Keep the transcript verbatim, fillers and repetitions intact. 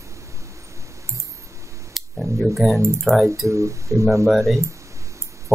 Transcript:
And you can try to remember it.